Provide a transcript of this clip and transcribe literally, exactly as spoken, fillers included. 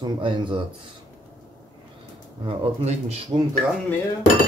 Zum Einsatz. Ja, ordentlichen Schwung dran, Mehl.